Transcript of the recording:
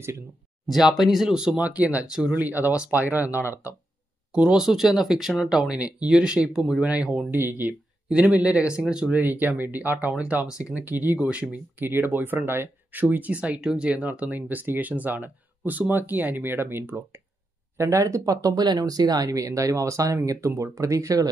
ജാപ്പനീസിൽ ഉസുമാക്കി എന്നാൽ ചുരുളി അഥവാ സ്പൈറൽ എന്നാണ് അർത്ഥം. കുറോസുച്ചു എന്ന ഫിക്ഷണൽ ടൗണിനെ ഈ ഒരു ഷേപ്പ് മുഴുവനായി ഹോണ്ട് ചെയ്യുകയും ഇതിനു പിന്നിലെ രഹസ്യങ്ങൾ ചുരുളഴിക്കാൻ വേണ്ടി ആ ടൗണിൽ താമസിക്കുന്ന കിരി ഗോഷിമയും കിരിയുടെ ബോയ്ഫ്രണ്ടായ ഷുയിച്ചി സൈറ്റോയും ചേർന്ന് നടത്തുന്ന ഇൻവെസ്റ്റിഗേഷൻസ് ആണ് ഉസുമാക്കി ആനിമയുടെ main plot. 2019 announce ചെയ്ത ആനിമ എന്തായാലും അവസാനം ഇങ്ങെത്തുമ്പോൾ പ്രതീക്ഷകൾ.